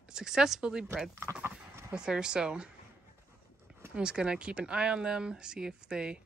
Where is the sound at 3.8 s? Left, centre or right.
Centre.